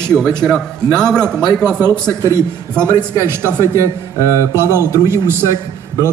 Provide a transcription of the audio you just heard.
Večera návrat Michaela Phelpse, který v americké štafetě plaval druhý úsek. Bylo